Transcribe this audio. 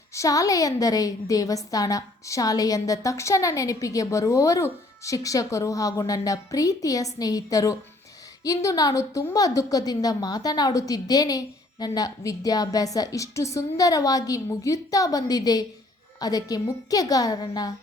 ಶಾಲೆಯೆಂದರೆ ದೇವಸ್ಥಾನ. ಶಾಲೆಯೆಂದ ತಕ್ಷಣ ನೆನಪಿಗೆ ಬರುವವರು ಶಿಕ್ಷಕರು ಹಾಗೂ ನನ್ನ ಪ್ರೀತಿಯ ಸ್ನೇಹಿತರು. ಇಂದು ನಾನು ತುಂಬ ದುಃಖದಿಂದ ಮಾತನಾಡುತ್ತಿದ್ದೇನೆ. ನನ್ನ ವಿದ್ಯಾಭ್ಯಾಸ ಇಷ್ಟು ಸುಂದರವಾಗಿ ಮುಗಿಯುತ್ತಾ ಬಂದಿದೆ, ಅದಕ್ಕೆ ಮುಖ್ಯ ಕಾರಣ.